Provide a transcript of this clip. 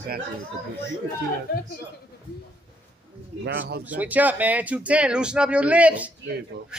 Back way, you can see that. Roundhouse back. Switch up, man. 210. Loosen up your lips. There you go.